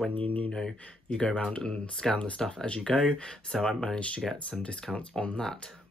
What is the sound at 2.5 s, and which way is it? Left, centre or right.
Speech, left.